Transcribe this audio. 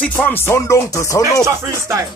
It from sundown to sun up. Extra freestyle.